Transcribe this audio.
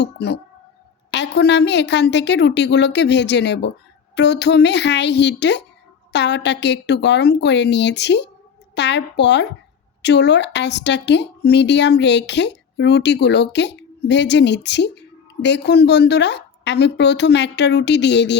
শুকনো। এখন আমি এখান থেকে রুটিগুলোকে ভেজে নেব। প্রথমে হাই হিটে তাওয়াটাকে একটু গরম করে নিয়েছি। তারপর চুলোর আঁচটাকে মিডিয়াম রেখে রুটিগুলোকে ভেজে নিচ্ছি। দেখুন বন্ধুরা, আমি প্রথম একটা রুটি দিয়ে।